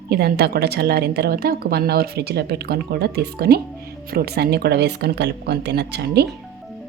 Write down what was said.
ఇదంతా కూడా చల్లారిన తర్వాత ఒక 1 అవర్ ఫ్రిడ్జ్లో పెట్టుకొని కూడా తీసుకొని ఫ్రూట్స్ అన్నీ కూడా వేసుకొని కలుపుకొని తినచ్చండి.